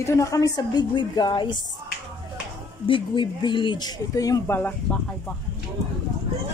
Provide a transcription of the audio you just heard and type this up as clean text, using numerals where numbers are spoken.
Dito na kami sa Big Wave, guys. Big Wave Village. Ito yung balak bahay-bahay.